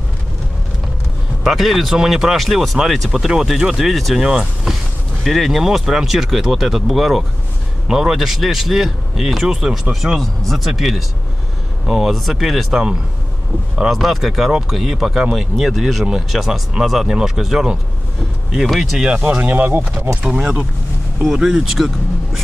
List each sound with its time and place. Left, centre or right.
1.4 s speech: centre
10.4 s speech: centre
13.8 s speech: centre
19.0 s speech: right
19.4 s speech: right
20.2 s speech: centre
21.7 s vehicle: centre